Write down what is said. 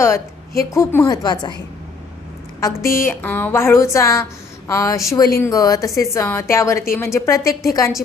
हे खूप महत्त्वाचं आहे. अगदी वाळूचा शिवलिंग, तसेच त्यावरती म्हणजे प्रत्येक ठिकाणची.